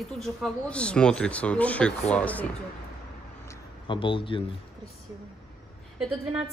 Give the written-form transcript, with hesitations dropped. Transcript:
И тут же холодный. Смотрится вообще классно. Обалденно. Красиво. Это 12.